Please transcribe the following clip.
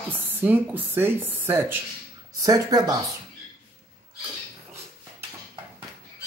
5, 6, 7. 7 pedaços.